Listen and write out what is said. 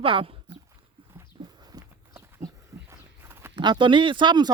เปล่า ตัวนี้ซ่อม